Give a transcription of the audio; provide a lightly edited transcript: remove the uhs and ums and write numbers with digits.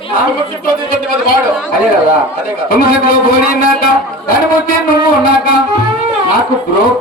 తుమ్మ చెట్టు తీసంటే అది వాడు. అదే కదా. అదే కదా. తుమ్మ చెట్లు బోడి నాక దాని బుద్ధి నువ్వు నాక నాకు బ్రో.